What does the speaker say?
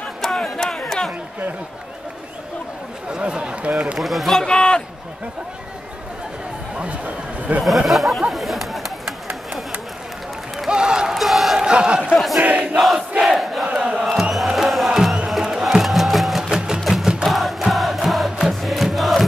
ゴールゴール。